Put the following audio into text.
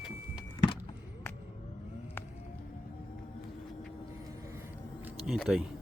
I tutaj.